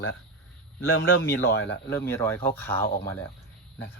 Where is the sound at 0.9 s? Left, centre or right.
Left.